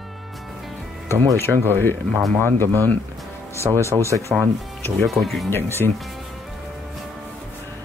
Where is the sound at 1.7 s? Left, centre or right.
Left.